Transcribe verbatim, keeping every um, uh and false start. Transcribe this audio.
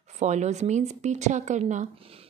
Follows means पीछा करना।